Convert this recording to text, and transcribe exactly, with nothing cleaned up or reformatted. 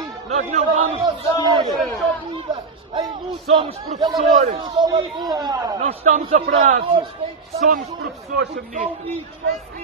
Nós não vamos desistir. Somos professores. Não estamos a prazo. Somos professores, senhor Ministro.